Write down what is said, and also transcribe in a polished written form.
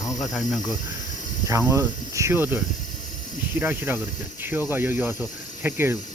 장어가 살면 그 장어 치어들, 씨라시라 그러죠. 치어가 여기 와서 새끼.